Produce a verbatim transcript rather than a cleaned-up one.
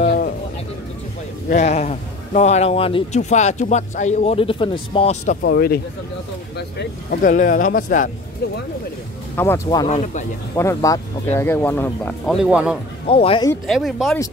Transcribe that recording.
I can get you for you. Yeah. No, I don't want it. Too far, too much. I ordered different small stuff already. There's something also basket. Okay, how much that? The one over there. How much one? One hundred baht, yeah. One hundred baht. Okay, I get one hundred baht. Only one. Oh, I eat everybody's.